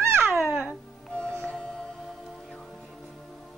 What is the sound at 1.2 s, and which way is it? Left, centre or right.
Music, centre.